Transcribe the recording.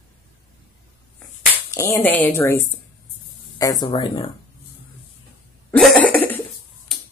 And the address as of right now.